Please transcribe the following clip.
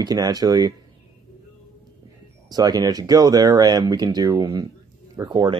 So I can actually go there and we can do recording.